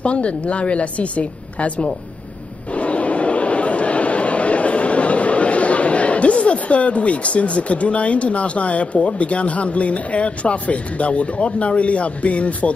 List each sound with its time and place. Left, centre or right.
0.0 s a woman's voice: left